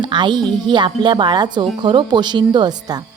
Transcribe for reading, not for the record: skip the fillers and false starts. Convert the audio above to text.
आई ही आपल्या बाळाचो खरो पोशिंदो असता.